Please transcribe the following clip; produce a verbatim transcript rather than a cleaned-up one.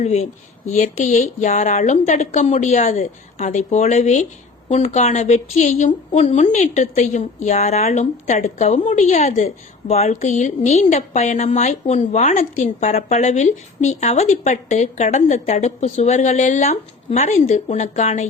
சொல்வேன். இயற்கையை யாராலும் தடுக்க முடியாது. அதை போலவே உனக்கான வெற்றியையும் உன் முன்னேற்றத்தையும் யாராலும் தடுக்கவும் முடியாது. வாழ்க்கையில் நீண்ட பயணமாய் உன் வானத்தின் பரப்பளவில் நீ அவதிப்பட்டு கடந்த தடுப்பு சுவர்களெல்லாம் மறைந்து உனக்கான.